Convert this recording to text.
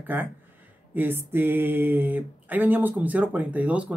Acá. Ahí veníamos con mi 0.42 con